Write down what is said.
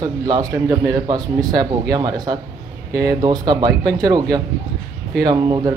Last time जब मेरे पास mishap हो गया हमारे साथ कि दोस्त का बाइक पंचर हो गया, फिर हम उधर।